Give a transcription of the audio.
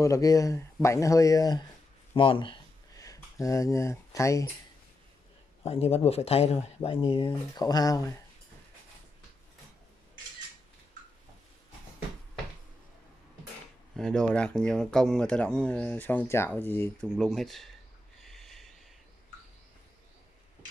Là cái bánh nó hơi mòn, thay bánh thì bắt buộc phải thay rồi, bánh thì khẩu hao rồi. Đồ đạc nhiều công người ta đóng xong chảo gì tùm lum hết.